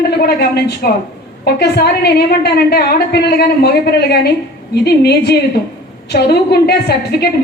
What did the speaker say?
కూడా గమనించుకోవాలి. ఒక్కసారి నేనేమంటానంటే ఆడపిల్లలు కానీ మగపిల్లలు కానీ ఇది మీ జీవితం. చదువుకుంటే సర్టిఫికేట్.